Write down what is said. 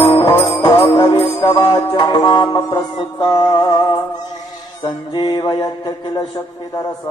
प्रविष्टवाचमिमां प्रस्तुता संजीवयत्य किल शक्तिधर.